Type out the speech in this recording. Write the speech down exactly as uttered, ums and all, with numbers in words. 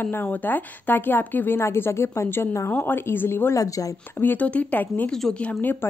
करना होता है ताकि आपकी वेन आगे जाके पंचर ना हो और ईजिली वो लग जाए। अब ये तो थी टेक्निक्स जो कि हमने।